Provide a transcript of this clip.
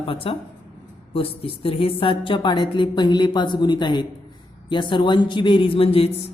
पाचा 35. तर हे 7च्या पाड्यातले पहिले 5 गुणित आहेत. या सर्वांची बेरीज म्हणजेच.